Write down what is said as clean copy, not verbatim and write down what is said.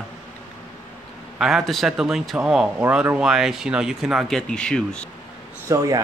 I have to set the link to all, or otherwise, you know, you cannot get these shoes. So yeah.